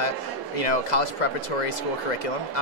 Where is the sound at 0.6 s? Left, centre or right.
Left.